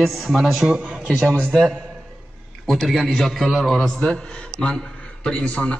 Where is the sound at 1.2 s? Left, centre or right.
Right.